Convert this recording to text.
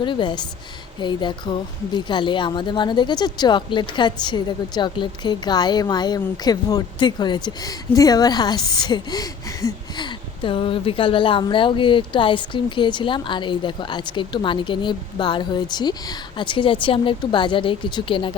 করি ব্যাস। এই দেখো বিকালে আমাদের মানু দেখেছো চকলেট খাচ্ছে, দেখো চকলেট খেয়ে গায়ে মায়ে মুখে ভর্তি করেছে, দিয়ে আবার হাসছে। তো বিকালবেলা আমরাও গিয়ে একটু আইসক্রিম খেয়েছিলাম। আর এই দেখো আজকে একটু মানিকে নিয়ে বার হয়েছি। আজকে যাচ্ছি আমরা একটু বাজারে কিছু কেনাকাটা।